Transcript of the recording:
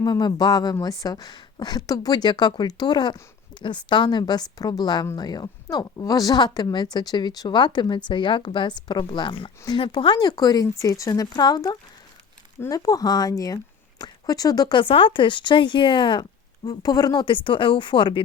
Ми бавимося, то будь-яка культура стане безпроблемною. Ну, вважатиметься чи відчуватиметься як безпроблемна. Непогані корінці, чи не правда? Непогані. Хочу доказати, ще є, повернутися до еуфорбії.